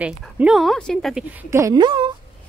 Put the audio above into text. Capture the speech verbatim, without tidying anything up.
No, siéntate. Que no.